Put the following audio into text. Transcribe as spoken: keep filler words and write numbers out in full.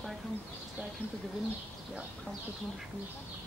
Zweikampf, Zweikämpfe gewinnen, ja, kampfbetontes Spiel.